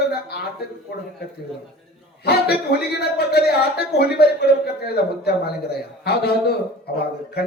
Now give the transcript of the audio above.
ಆಟಕ್ಕೆ ಕೊಡ್ಬೇಕಂತ ಹೇಳಿದ. ಆಟಕ್ಕೆ ಹುಲಿಗಿನ ಕೊಟ್ಟದೆ, ಆಟಕ್ಕೆ ಹುಲಿ ಮರಿ ಕೊಡ್ಬೇಕಂತ ಹೇಳಿದ ಮುತ್ಯ ಮಾಳಿಂಗರಾಯ. ಹೌದೌದು. ಅವಾಗ.